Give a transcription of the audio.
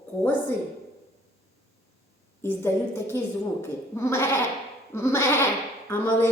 Кози іздають такі звуки: ме, ме, а маленькі.